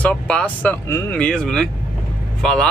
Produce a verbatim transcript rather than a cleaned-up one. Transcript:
Só passa um mesmo, né? Falar.